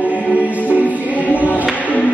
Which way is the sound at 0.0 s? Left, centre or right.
Right.